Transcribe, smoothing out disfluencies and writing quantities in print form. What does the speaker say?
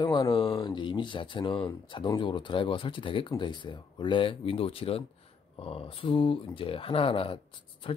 사용하는 이제 이미지 자체는 자동적으로 드라이버가 설치되게끔 되어 있어요. 원래 윈도우 7은 이제 하나하나.